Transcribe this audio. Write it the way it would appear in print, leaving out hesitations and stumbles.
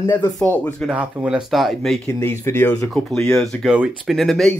I never thought was going to happen when I started making these videos a couple of years ago. It's been an amazing